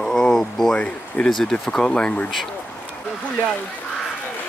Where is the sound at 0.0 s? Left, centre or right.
Centre.